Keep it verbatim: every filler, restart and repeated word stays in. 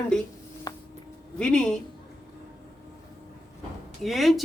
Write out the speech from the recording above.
విని ఏం.